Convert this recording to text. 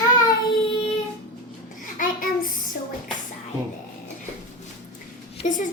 Hi! I am so excited. This is